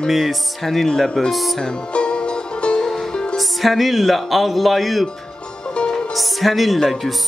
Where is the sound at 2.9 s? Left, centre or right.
Centre.